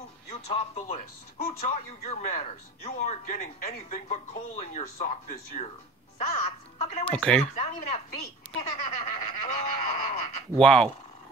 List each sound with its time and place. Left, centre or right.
0.3 s speech: left
7.1 s speech: centre
7.5 s speech: left
10.6 s speech: centre